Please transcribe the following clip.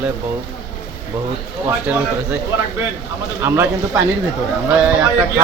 বহুত বহুত কষ্টের ভিতরে আমরা কিন্তু পানির ভিতরে, আমরা একটা।